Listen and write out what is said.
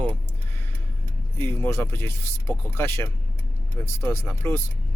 I można powiedzieć w spoko kasie, więc to jest na plus.